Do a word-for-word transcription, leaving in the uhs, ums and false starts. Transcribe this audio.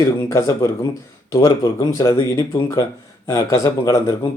இருக்கும், கசப்பு இருக்கும், துவர்ப்பு இருக்கும். சிலது இனிப்பும் க கசப்பும் கலந்திருக்கும்.